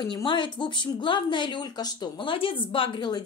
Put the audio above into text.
Понимает. В общем, главное, Лёлька что? Молодец, сбагрила.